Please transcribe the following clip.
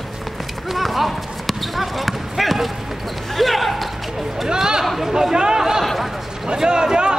好球！好球！好球！